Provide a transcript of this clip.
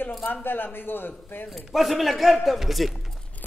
Lo manda el amigo de ustedes. Pásame la carta. Sí.